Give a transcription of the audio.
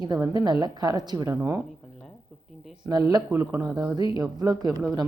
இதை வந்து நல்லா கரைச்சி விடணும். நல்லா குலுக்கணும். அதாவது எவ்வளோக்கு எவ்வளோ நம்ம.